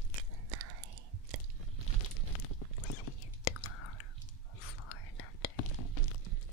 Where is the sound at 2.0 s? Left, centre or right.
Left.